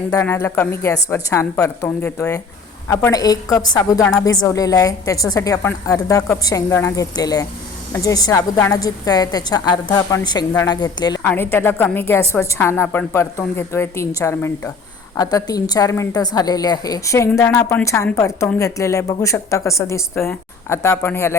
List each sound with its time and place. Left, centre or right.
0.1 s a woman's voice: centre